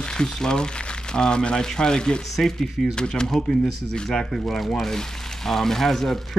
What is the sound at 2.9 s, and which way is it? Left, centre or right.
Speech, left.